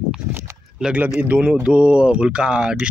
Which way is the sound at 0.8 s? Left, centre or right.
Centre.